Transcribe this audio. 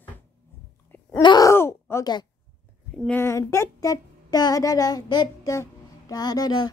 No! Okay. Na da da da da da da da da da da.